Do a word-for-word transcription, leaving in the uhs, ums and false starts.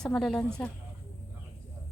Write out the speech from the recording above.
Sa malalansa.